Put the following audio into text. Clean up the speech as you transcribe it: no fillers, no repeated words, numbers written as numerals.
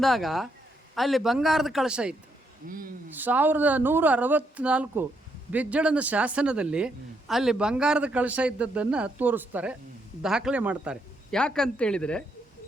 ಬಂದಾಗ ಅಲ್ಲಿ ಬಂಗಾರದ ಕಳಶ ಇತ್ತು. 1164 ಬಿಜ್ಜಳನ ಶಾಸನದಲ್ಲಿ ಅಲ್ಲಿ ಬಂಗಾರದ ಕಳಶ ಇದ್ದದ್ದನ್ನು ತೋರಿಸ್ತಾರೆ, ದಾಖಲೆ ಮಾಡ್ತಾರೆ. ಯಾಕಂತೇಳಿದರೆ.